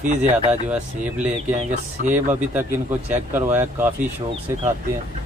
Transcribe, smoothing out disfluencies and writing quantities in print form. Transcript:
ज़्यादा जो है सेब लेके आएंगे। सेब अभी तक इनको चेक करवाया, काफ़ी शौक से खाते हैं।